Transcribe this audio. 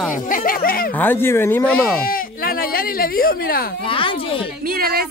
Angie, vení, mamá. La Nayeli le dijo, mira. Angie. Mire, ve.